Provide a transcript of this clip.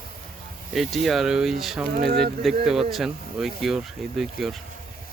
এটি আর ওই সামনে যেটি দেখতে পাচ্ছেন ওই কিওর, এই দুই কিওর।